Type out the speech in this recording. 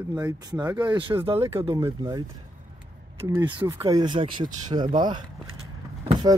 Midnight Snack, a jeszcze jest daleko do midnight. Tu miejscówka jest jak się trzeba.